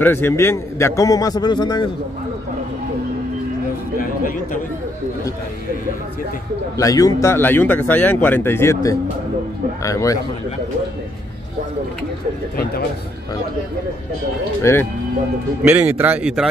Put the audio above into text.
Recién bien, ¿de a cómo más o menos andan esos? La yunta, güey. 47. La yunta que está allá en 47. Ay, güey. 30 varos. Miren, miren, y trae.